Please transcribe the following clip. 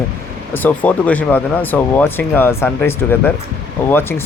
So fourth question பார்த்தீங்கன்னா, so watching sunrise together, watching.